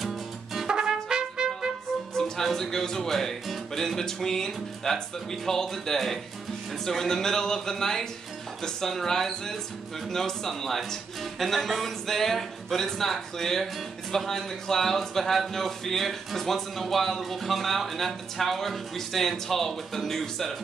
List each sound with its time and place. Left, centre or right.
0.7 s trumpet: centre
2.1 s a man's voice: centre